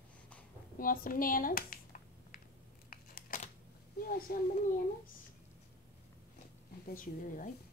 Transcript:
You want some nanas? You want some bananas? I bet you really like.